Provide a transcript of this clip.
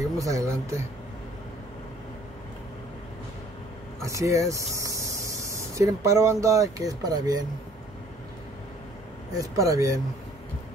Seguimos adelante. Así es. Tienen paro, banda, que es para bien. Es para bien.